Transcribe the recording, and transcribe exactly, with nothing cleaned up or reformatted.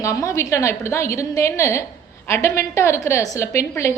அம்மா வீட்டில் நான் இப்படி தான் இருந்தேன்னு அடமெண்ட்டாக இருக்கிற சில பெண் பிள்ளைகள்.